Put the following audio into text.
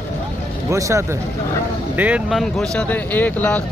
गोश्त 1.5 मन गोश्त है 1 लाख।